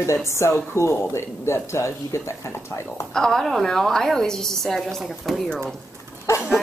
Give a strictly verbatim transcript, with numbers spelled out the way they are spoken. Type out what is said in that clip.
That's so cool that, that uh, you get that kind of title? Oh, I don't know. I always used to say I dress like a forty-year-old.